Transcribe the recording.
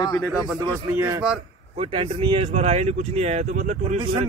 पीने का बंदोबस्त नहीं है, कोई टेंट नहीं है, इस बार आए नहीं, कुछ नहीं आया, तो मतलब टूरिस्ट।